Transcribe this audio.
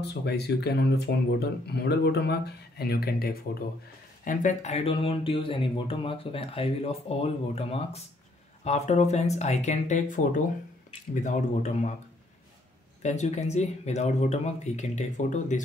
So guys, you can on your phone model watermark and you can take photo. And friends, I don't want to use any watermark, so I will off all watermarks. After offense, I can take photo without watermark. Friends, you can see without watermark we can take photo. This